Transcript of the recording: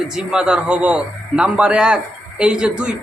জিম্মাদার হব। নাম্বার 1, এই যে দুই।